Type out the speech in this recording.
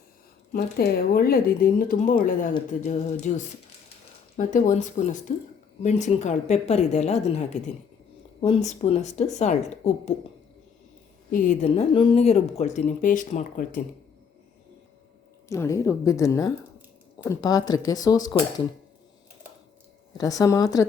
ಮತ್ತು ಒಳ್ಳೇದು ಇದು, ಇನ್ನೂ ತುಂಬ ಒಳ್ಳೆಯದಾಗುತ್ತೆ ಜ್ಯೂಸ್. ಮತ್ತು 1 ಸ್ಪೂನಷ್ಟು ಮೆಣಸಿನ್ಕಾಳು, ಪೆಪ್ಪರ್ ಇದೆಯಲ್ಲ, ಅದನ್ನು ಹಾಕಿದ್ದೀನಿ. 1 ಸ್ಪೂನಷ್ಟು ಸಾಲ್ಟ್, ಉಪ್ಪು. ಈಗ ಇದನ್ನು ನುಣ್ಣಗೆ ರುಬ್ಕೊಳ್ತೀನಿ, ಪೇಸ್ಟ್ ಮಾಡ್ಕೊಳ್ತೀನಿ. ನೋಡಿ, ರುಬ್ಬಿದ್ದನ್ನು ಒಂದು ಪಾತ್ರಕ್ಕೆ ಸೋಸ್ಕೊಳ್ತೀನಿ. ರಸ ಮಾತ್ರ.